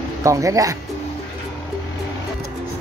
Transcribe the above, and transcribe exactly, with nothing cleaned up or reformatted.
กล่องแค่เนี้ย